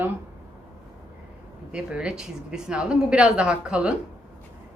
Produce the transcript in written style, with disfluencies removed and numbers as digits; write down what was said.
Bir de böyle çizgilisini aldım. Bu biraz daha kalın.